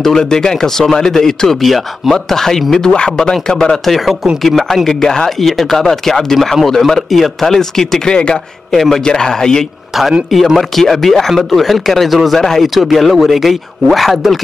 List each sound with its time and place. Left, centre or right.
0.0 s speech: centre
2.9 s speech: left
3.8 s speech: centre
8.1 s speech: left
8.7 s speech: centre
10.8 s speech: centre